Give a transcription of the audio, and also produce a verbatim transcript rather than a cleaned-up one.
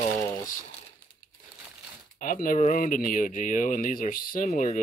I've never owned a Neo Geo, and these are similar to